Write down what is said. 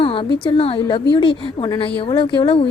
அபிச்செல்லாம் I love you D. உன்னை நான் எவ்வளோக்கு எவ்வளோ.